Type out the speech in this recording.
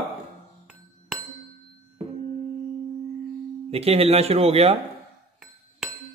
देखिए हिलना शुरू हो गया।